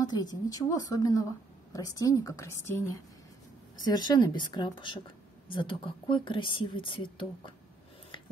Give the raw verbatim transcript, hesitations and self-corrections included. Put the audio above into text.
Смотрите, ничего особенного. Растение как растение. Совершенно без крапушек. Зато какой красивый цветок.